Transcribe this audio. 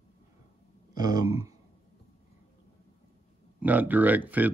Not direct fit.